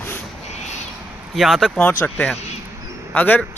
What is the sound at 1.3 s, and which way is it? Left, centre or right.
Speech, centre.